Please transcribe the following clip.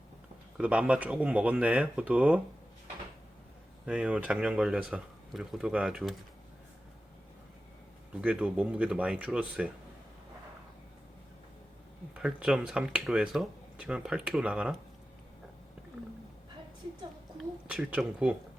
그래도 맘마 조금 먹었네, 호두. 에휴, 작년 걸려서 우리 호두가 아주 몸무게도 많이 줄었어요. 8.3kg에서 지금 한 8kg 나가나? 7.9? 7.9.